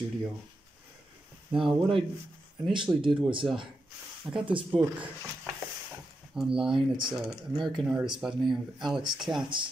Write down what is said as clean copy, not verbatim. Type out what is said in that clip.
Studio. Now, what I initially did was I got this book online. It's an American artist by the name of Alex Katz.